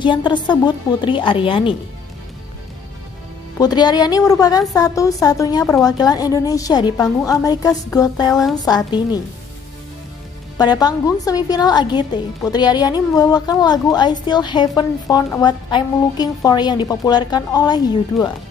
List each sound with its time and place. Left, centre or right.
0.0 s a woman's voice: centre
3.5 s a woman's voice: centre
10.6 s a woman's voice: centre